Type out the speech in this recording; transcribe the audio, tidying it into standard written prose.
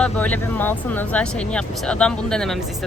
Böyle bir Malta'nın özel şeyini yapmışlar. Adam bunu denememizi istedi.